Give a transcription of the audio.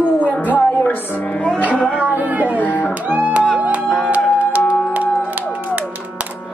Two empires collide.